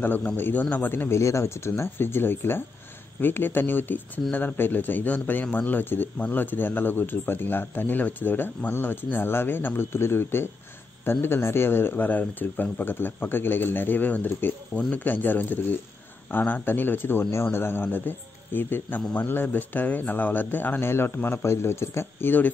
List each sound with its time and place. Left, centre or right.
0.0 s a man's voice: left